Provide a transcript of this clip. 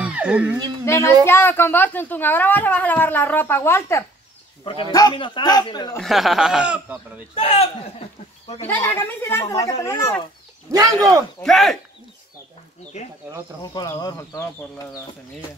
Demasiado con vos, Tuntún. Ahora vos le vas a lavar la ropa, Walter. Porque mi mami no está diciendo. Porque quítate la camisa y dásela que te lo lave. ¡Ñango! ¿Qué? ¿Qué? El otro es un colador, faltaba por la semilla.